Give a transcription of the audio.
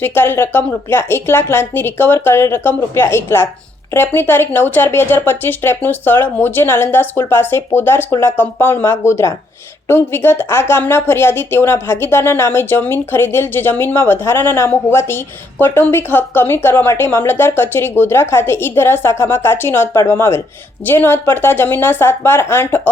સ્વીકારેલ રકમ રૂપિયા 1 લાખ, લાંચની રિકવર કરેલ રકમ રૂપિયા 1 લાખ. ટ્રેપની તારીખ 9/4/2025. ટ્રેપનું સ્થળ મોજે નાલંદા સ્કૂલ પાસે, પોદાર સ્કૂલના કમ્પાઉન્ડમાં, ગોધરા. ટૂંક વિગત: આ ગામના ફરિયાદી તેઓના ભાગીદારના નામે જમીન ખરીદેલ, જે જમીનમાં વધારાના નામો હોવાથી કૌટુંબિક હક કમી કરવા માટે મામલતદાર કચેરી ગોધરા ખાતે ઈ ધરા શાખામાં કાચી નોંધ પાડવામાં આવેલ, જે નોંધ પડતા જમીનના 7/12 8.